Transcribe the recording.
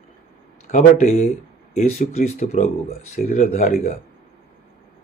కాబట్టి యేసుక్రీస్తు ప్రభువుగా, శరీరధారిగా.